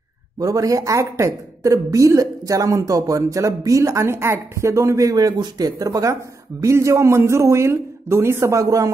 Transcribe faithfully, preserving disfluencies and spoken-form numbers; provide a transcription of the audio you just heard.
बरोबर, हे ॲक्ट आहेत. तर बिल ज्याला म्हणतो आपण, ज्याला बिल आणि ॲक्ट हे दोन वेगवेगळ्या गोष्टी आहेत. तर बघा, बिल जेव्हा मंजूर होईल दोन्ही सभागृहामध्ये.